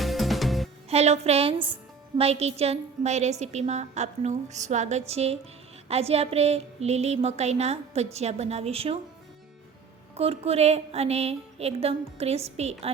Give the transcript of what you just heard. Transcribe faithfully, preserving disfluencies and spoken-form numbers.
Hello friends, my kitchen my રેસિપીમાં આપનું સ્વાગત છે. આજે આપણે લીલી મકાઈના ભજીયા બનાવીશું. કુરકુરે અને એકદમ ક્રિસ્પી.